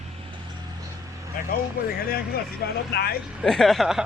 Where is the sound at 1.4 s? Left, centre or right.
Left.